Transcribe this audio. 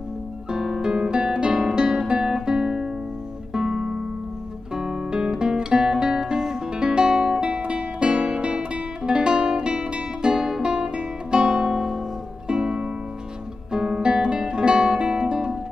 (no speech)